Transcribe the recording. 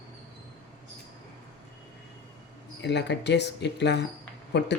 ఇలా కట్ చేసి ఇట్లా పొట్టు.